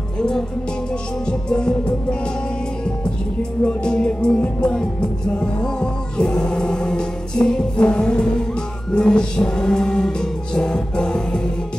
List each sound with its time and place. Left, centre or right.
1.2 s music: centre
3.6 s music: centre